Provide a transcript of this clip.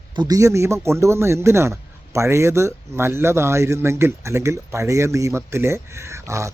പുതിയ നിയമം കൊണ്ടുവന്ന എന്തിനാണ്? പഴയത് നല്ലതായിരുന്നെങ്കിൽ, അല്ലെങ്കിൽ പഴയ നിയമത്തിലെ